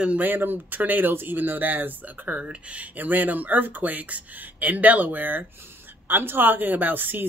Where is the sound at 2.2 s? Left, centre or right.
Right.